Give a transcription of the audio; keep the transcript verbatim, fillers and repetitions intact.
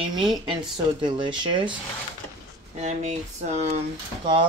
Creamy and so delicious. And I made some garlic.